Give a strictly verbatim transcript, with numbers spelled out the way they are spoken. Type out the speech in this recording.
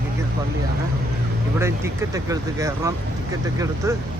പള്ളിയാണ്. ഇവിടെ ടിക്കറ്റൊക്കെ എടുത്ത് കയറണം. ടിക്കറ്റൊക്കെ എടുത്ത്.